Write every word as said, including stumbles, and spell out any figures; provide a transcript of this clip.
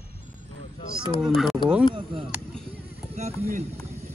সুন্দর গোল।